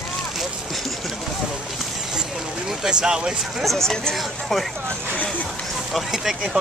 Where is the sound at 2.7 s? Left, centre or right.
Centre.